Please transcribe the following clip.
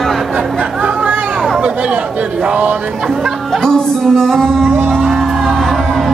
Look, they out there yawning. Oh, so long.